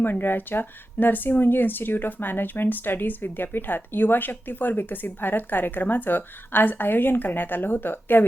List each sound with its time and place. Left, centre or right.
0.0 s speech: left